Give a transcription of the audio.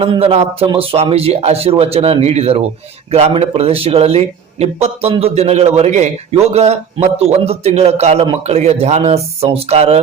ಆನಂದನಾಥ ಸ್ವಾಮೀಜಿ ಆಶೀರ್ವಚನ ನೀಡಿದರು. ಗ್ರಾಮೀಣ ಪ್ರದೇಶಗಳಲ್ಲಿ 21 ದಿನಗಳವರೆಗೆ ಯೋಗ ಮತ್ತು ಒಂದು ತಿಂಗಳ ಕಾಲ ಮಕ್ಕಳಿಗೆ ಧ್ಯಾನ ಸಂಸ್ಕಾರ.